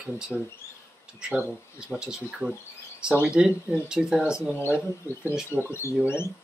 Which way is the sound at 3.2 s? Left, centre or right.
Centre.